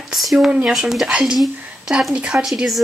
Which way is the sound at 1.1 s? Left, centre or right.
Centre.